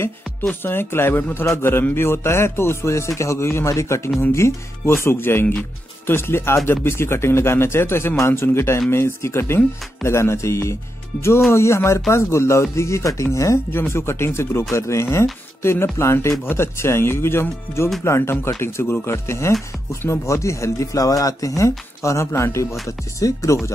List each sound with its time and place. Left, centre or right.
0.7 s speech: left
13.7 s speech: left
15.6 s speech: left